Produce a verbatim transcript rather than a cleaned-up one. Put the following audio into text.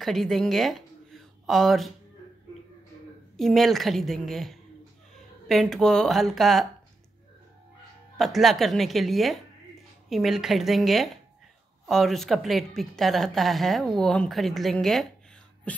खरीदेंगे और ईमेल खरीदेंगे। पेंट को हल्का पतला करने के लिए ईमेल खरीदेंगे और उसका प्लेट बिकता रहता है, वो हम खरीद लेंगे। उस।